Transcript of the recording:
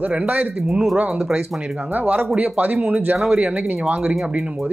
2300 ரூபா வந்து பிரைஸ் பண்ணியிருக்காங்க. வரக்கூடிய 13 ஜனவரி அன்னைக்கு நீங்கள் வாங்குறீங்க அப்படின்னும் போது.